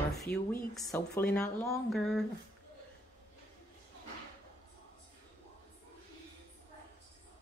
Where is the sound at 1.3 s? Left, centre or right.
Centre.